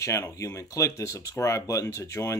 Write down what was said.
Channel Human. Click the subscribe button to join.